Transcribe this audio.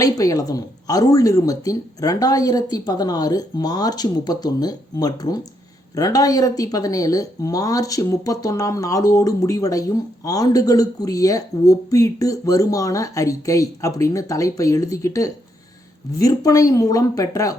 தலைப்பை எழுதணும். அருள் நிறுமத்தின் 2016 மார்ச் 31 மற்றும் 2017 மார்ச் 31ஆம் நாளோடு முடிவடையும் ஆண்டுகளுக்குரிய ஒப்பீட்டு வருமான அறிக்கை அப்படின்னு தலைப்பை எழுதிக்கிட்டு, விற்பனை மூலம் பெற்ற